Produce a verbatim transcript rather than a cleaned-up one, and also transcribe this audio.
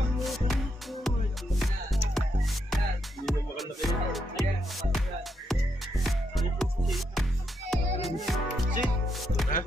Hindi na makalaki. Ha?